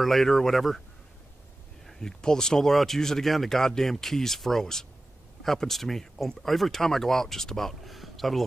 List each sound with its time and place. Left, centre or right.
0.0 s speech: centre
1.9 s speech: centre